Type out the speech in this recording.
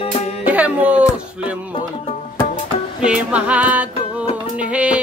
এ মুসলিম মইল প্রেমাগুনে।